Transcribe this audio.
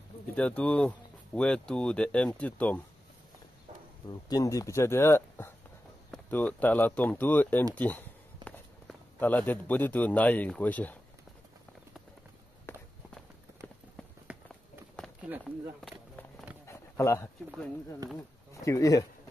Etia tu way to the empty tomb. 3 din piche te tu taila tomb tu empty. Taila dead body tu nai koise. Hala. Ki ye?